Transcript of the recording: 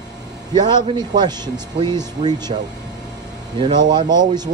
If you have any questions, please reach out. You know, I'm always